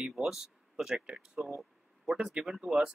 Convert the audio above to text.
was projected. So what is given to us